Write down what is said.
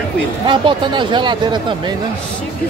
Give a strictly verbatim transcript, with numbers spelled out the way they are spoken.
Mas bota na geladeira também, né?